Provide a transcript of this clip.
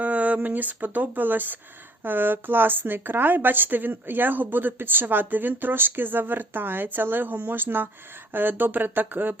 Мені сподобалось класний край. Бачите, я його буду підшивати, він трошки завертається, але його можна добре так.